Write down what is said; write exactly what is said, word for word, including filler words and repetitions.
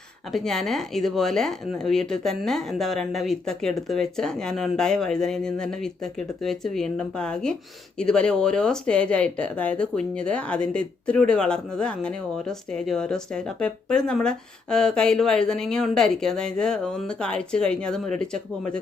അപ്പം ഞാൻ ഇതുപോലെ വീട്ടിൽ തന്നെ എന്താ പറയണ്ട വിത്തൊക്കെ എടുത്ത് വെച്ച്, ഞാൻ ഉണ്ടായ വഴുതനയിൽ നിന്ന് തന്നെ വിത്തൊക്കെ എടുത്ത് വെച്ച് വീണ്ടും പാകി ഇതുപോലെ ഓരോ സ്റ്റേജായിട്ട്, അതായത് കുഞ്ഞിത്, അതിന്റെ ഇത്തിരി കൂടി വളർന്നത്, അങ്ങനെ ഓരോ സ്റ്റേജ് ഓരോ സ്റ്റേജ്. അപ്പോൾ എപ്പോഴും നമ്മുടെ കയ്യിൽ വഴുതനങ്ങ ഉണ്ടായിരിക്കും. അതായത് ഒന്ന് കായ്ച്ച് കഴിഞ്ഞ് അത് മുരടിച്ചൊക്കെ പോകുമ്പോഴത്തേക്ക്.